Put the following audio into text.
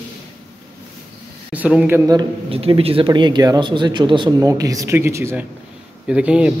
इस रूम के अंदर जितनी भी चीज़ें पड़ी हैं 1100 से 1409 की हिस्ट्री की चीज़ें हैं। ये देखें, ये।